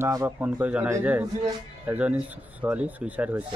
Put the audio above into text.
গাঁৱৰ পৰা ফোন কৰি জনায় যে এজনী ছোৱালী ছুইচাইড হৈছে।